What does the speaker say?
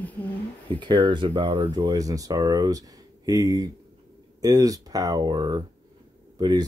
He cares about our joys and sorrows. He is power, but he's